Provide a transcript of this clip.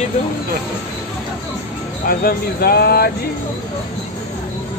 As amizades.